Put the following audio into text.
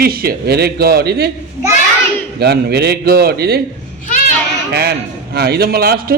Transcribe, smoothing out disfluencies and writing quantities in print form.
Fish, very good. ఇది gun, very good. ఇది hand. ఇదమ్మా లాస్ట్.